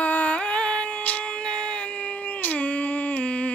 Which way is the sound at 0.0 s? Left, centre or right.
Left.